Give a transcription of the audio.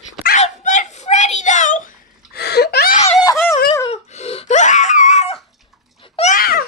But Freddy, though!